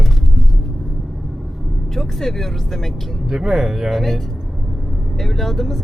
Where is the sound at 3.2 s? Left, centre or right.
Centre.